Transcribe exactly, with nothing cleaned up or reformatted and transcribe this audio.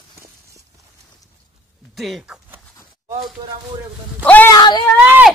देख। ओए आ गए ओए।